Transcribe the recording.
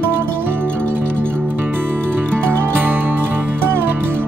(no speech)